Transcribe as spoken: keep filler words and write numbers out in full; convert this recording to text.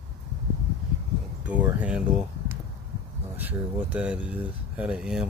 Door handle. Not sure what that is. Had an M.